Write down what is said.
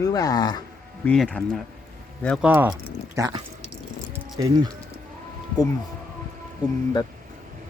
รือว่ามีในถ้ำนะครับ แล้วก็จะ เป็น กลุ่มแบบ